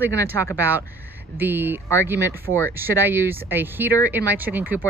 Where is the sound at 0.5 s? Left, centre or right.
Centre.